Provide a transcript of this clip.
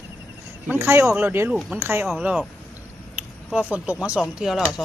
มันไข่ออกแล้วเดี๋ยวลูก มันไข่ออกแล้ว เพราะว่าฝนตกมาสองเทื่อแล้ว